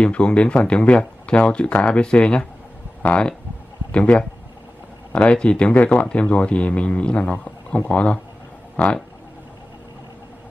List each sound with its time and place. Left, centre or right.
0.0 s speech: left